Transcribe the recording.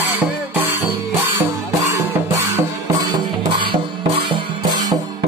(no speech)